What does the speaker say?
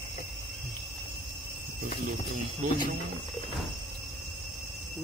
លួនត្រង់លួនត្រង់។